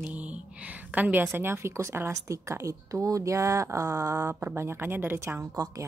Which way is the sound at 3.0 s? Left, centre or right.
Right.